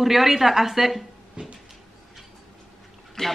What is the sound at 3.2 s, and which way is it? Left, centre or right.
Speech, left.